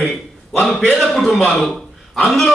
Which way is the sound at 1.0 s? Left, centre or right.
Centre.